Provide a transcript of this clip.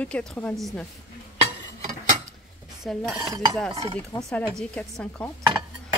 2,99. Celle-là, c'est des grands saladiers, 4,50.